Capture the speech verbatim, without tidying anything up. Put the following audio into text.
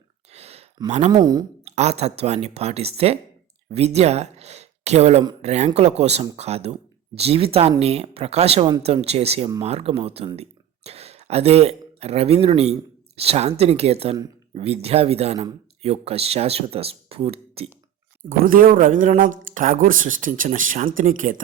మనము ఆ తత్వాన్ని పాటిస్తే విద్య కేవలం ర్యాంకుల కోసం కాదు, జీవితాన్నే ప్రకాశవంతం చేసే మార్గం అవుతుంది. అదే రవీంద్రుని శాంతినికేతన్ విద్యా విధానం యొక్క శాశ్వత స్ఫూర్తి. గురుదేవ్ రవీంద్రనాథ్ ఠాగూర్ సృష్టించిన శాంతినికేతన్.